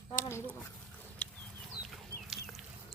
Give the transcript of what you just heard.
มา มานี่ลูกมา